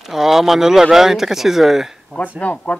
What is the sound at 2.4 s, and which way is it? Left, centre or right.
Speech, left.